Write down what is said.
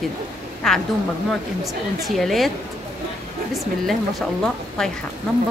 كده. عندهم مجموعة انسيالات بسم الله ما شاء الله طايحة.